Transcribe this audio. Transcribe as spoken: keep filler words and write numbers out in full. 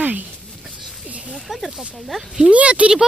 Я в кадр попал, да? Нет, ты не попал.